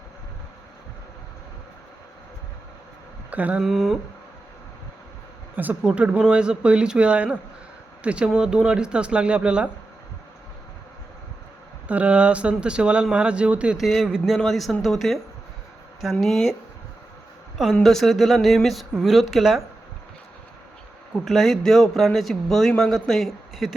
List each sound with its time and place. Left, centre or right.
3.2 s speech: centre
3.6 s speech: centre
5.5 s speech: centre
11.9 s speech: centre
13.7 s speech: centre
16.2 s speech: centre
17.8 s speech: centre
21.2 s speech: centre